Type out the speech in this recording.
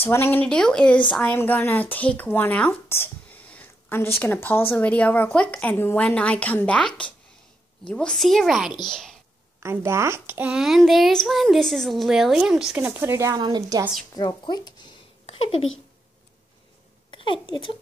So what I'm going to do is I am going to take one out. I'm just going to pause the video real quick, and when I come back, you will see a rattie. I'm back, and there's one. This is Lily. I'm just going to put her down on the desk real quick. Go ahead, baby. Go ahead. It's okay.